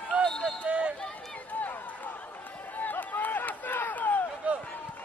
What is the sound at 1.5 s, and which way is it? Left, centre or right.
Run, left.